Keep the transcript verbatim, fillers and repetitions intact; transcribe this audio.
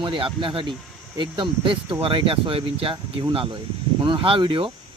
मध्ये आपल्यासाठी एकदम बेस्ट व्हरायट्या सोयाबीनच्या घेऊन आलो आहे, म्हणून हा व्हिडिओ.